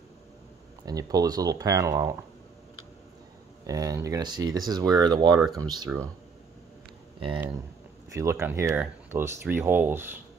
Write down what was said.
And you pull this little panel out, and you're going to see this is where the water comes through. And if you look on here, those three holes.